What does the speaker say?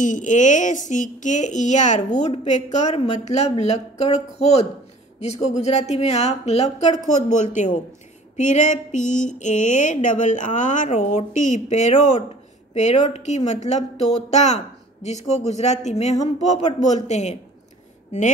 PECKER woodpecker मतलब लक्कड़ खोद, जिसको गुजराती में आप लक्कड़ खोद बोलते हो। फिर है PARROT parrot, parrot की मतलब तोता, जिसको गुजराती में हम पोपट बोलते हैं।